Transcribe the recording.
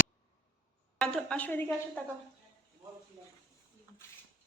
আসো এদিকে আসো, তাকাও।